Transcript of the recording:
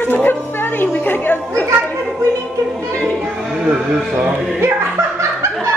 Confetti. We got We need confetti. Here's some. Here.